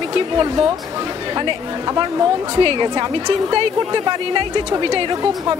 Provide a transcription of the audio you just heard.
আমি কি বলবো, মানে আমার মন ছুঁয়ে গেছে। আমি চিন্তাই করতে পারি নাই যে ছবিটা এরকম হবে।